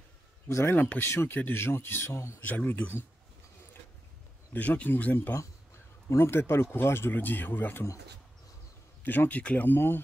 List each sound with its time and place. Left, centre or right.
0.5 s speech: left
2.4 s speech: left
4.6 s speech: left
9.0 s speech: left